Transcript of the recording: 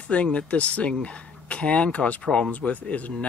Thing that this thing can cause problems with is